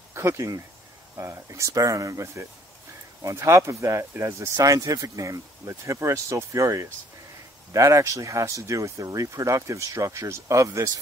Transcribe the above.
Cooking experiment with it. On top of that, it has a scientific name, Laetiporus sulphureus. That actually has to do with the reproductive structures of this